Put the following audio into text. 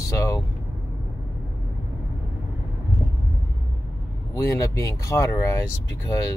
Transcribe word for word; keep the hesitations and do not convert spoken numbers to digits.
So we end up being cauterized because